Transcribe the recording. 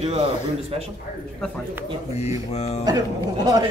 Do a room to special? That's fine. Yeah. We will.